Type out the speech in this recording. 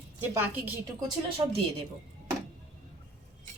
যে বাকি ঘিটুকু ছিল সব দিয়ে দেব।